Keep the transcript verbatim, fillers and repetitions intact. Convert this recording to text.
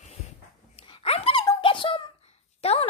I'm gonna go get some donuts.